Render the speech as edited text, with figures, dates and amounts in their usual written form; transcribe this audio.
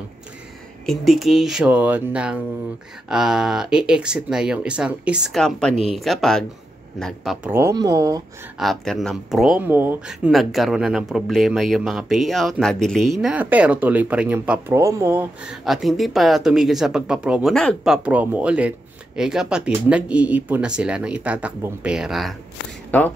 Indication ng i-exit na yung isang company kapag nagpa-promo, after ng promo, nagkaroon na ng problema yung mga payout, na-delay na, pero tuloy pa rin yung pa-promo, at hindi pa tumigil sa pagpa-promo, nagpa-promo ulit. Eh kapatid, nag-iipon na sila ng itatakbong pera. No?